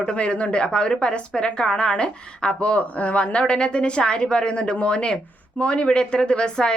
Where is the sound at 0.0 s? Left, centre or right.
Left.